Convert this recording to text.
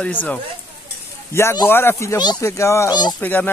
Arizão. E agora, filha, eu vou pegar na